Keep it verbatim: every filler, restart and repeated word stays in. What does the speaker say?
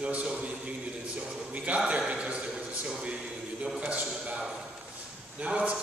No Soviet Union and so forth. We got there because there was a Soviet Union, no question about it. Now it's